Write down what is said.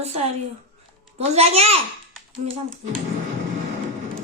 Serio. Boże nie! Nie zamknij.